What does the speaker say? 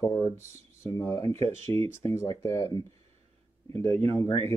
Cards, some uncut sheets, things like that. And you know, Grant.